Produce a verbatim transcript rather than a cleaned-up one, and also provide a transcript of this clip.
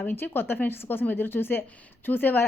భావించి కొత్త పెన్షన్స్ కోసం ఎదురు చూసే చూసేవారు.